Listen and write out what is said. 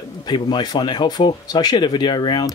People may find it helpful. So I share the video around.